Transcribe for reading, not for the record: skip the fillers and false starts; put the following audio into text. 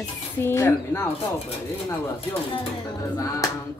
Sí. Terminado todo, pues, en inauguración.